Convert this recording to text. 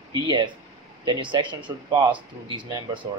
BF, then your section should pass through these members or